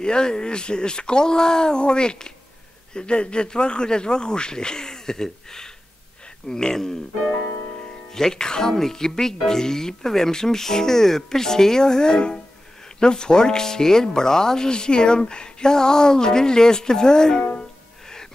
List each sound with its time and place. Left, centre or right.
0.0 s speech: centre
8.1 s speech: centre
18.0 s gasp: centre